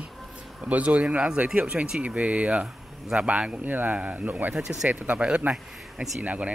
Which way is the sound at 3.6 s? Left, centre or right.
Right.